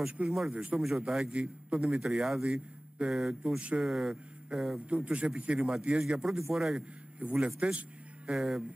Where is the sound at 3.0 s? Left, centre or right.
Centre.